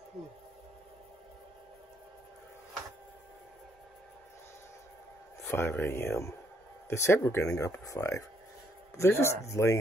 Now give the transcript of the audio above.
5 a.m. They said we're getting up at 5. But they're just laying